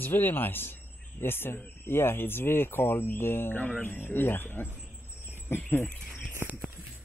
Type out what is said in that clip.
It's very nice. Yes, sir. Yeah, it's very cold. Come, let me show you. Yeah.